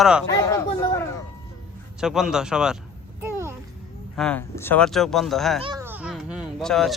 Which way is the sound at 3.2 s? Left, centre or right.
Centre.